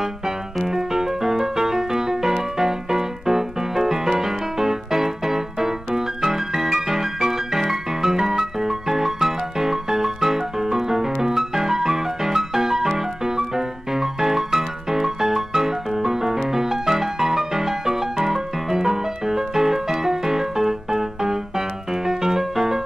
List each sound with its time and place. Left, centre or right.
0.7 s music: centre